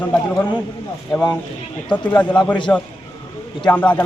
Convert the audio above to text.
বাতিল করবো এবং উত্তর ত্রিপুরা জেলা পরিষদ এটা আমরা আগামী।